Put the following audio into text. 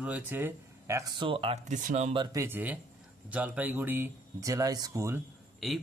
রয়েছে 138 নম্বর পেজে জলপাইগুড়ি জেলা স্কুল। এই।